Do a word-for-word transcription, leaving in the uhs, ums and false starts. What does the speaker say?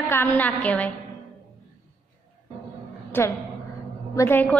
કામ ના કહેવાય. ચલો, બધાએ.